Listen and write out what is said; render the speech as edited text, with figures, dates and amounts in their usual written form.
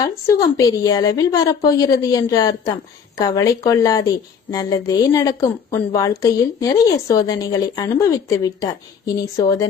சுகம் பெரிய அளவில் வரப்போகிறது என்ற அர்த்தம். கவலை கொள்ளாதே, நல்லதே நடக்கும். உன் வாழ்க்கையில் நிறைய சோதனைகளை அனுபவித்து விட்டாய். இனி சோதனை.